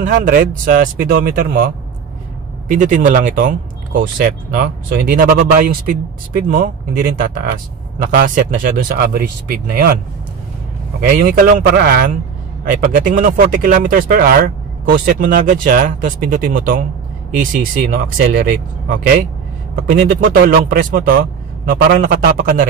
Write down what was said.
100 sa speedometer mo, pindutin mo lang itong coast set, no? So hindi na bababa yung speed mo, hindi rin tataas. Naka-set na siya dun sa average speed na yon. Okay, yung ikalawang paraan ay pagdating mo ng 40 km per hour, coast set mo na agad siya, tapos pindutin mo tong ECC, no, accelerate. Okay? Pag pinindot mo to, long press mo to, no, parang nakatapak ka na rin.